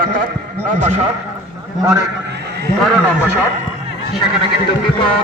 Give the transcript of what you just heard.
লম্বা শট, অনেক বড় লম্বা শট, সেখানে কিন্তু বিপদ।